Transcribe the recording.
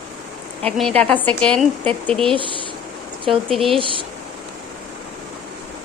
1 minute 28 second, 33, 34।